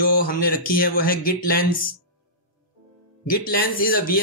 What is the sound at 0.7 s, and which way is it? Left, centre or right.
Speech, left.